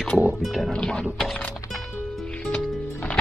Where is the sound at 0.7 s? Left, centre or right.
Centre.